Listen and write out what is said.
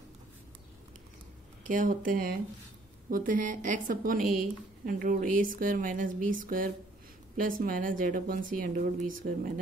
क्या होते हैं? होते हैं x upon a under root a square minus b square plus minus z upon c under root b square minus।